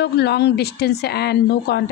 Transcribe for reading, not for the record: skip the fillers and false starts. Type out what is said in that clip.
Long distance and no contact.